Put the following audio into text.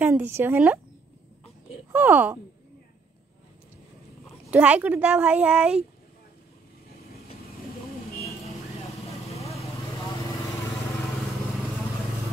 কান্দিছ হেন? হ্যাঁ, একটু হাই করে দাও, হাই হাই।